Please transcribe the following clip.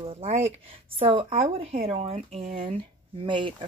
Like. So I went ahead on and made a